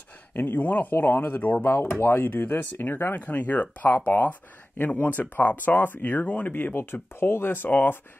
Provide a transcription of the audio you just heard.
And you want to hold on to the doorbell while you do this, and you're going to kind of hear it pop off. And once it pops off, you're going to be able to pull this off.